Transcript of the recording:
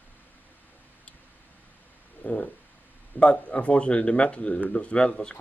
But unfortunately, the method that was developed was